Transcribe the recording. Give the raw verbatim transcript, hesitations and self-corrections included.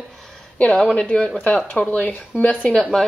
You know, I want to do it without totally messing up my